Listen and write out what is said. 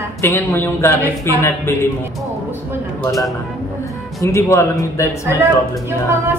Tingin mo yung garlic peanut bili mo. Oo, ubos mo na. Wala na. Hindi ko alam, that's my problem. Alam, yung mga